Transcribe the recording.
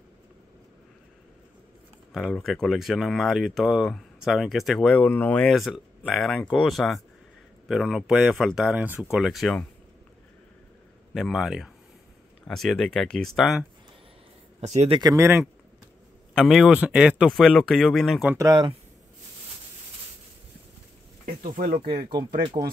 Para los que coleccionan Mario y todo, saben que este juego no es la gran cosa, pero no puede faltar en su colección de Mario. Así es de que aquí está. Así es de que miren, amigos, esto fue lo que yo vine a encontrar. Esto fue lo que compré con